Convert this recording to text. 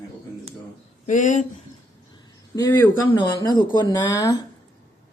I open the door. Wait. นี่วิวข้างนอกนะทุกคนนะ